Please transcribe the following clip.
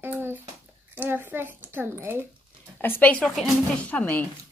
And a fish tummy. A space rocket and a fish tummy.